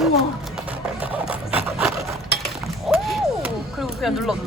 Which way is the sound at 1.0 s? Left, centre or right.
Centre.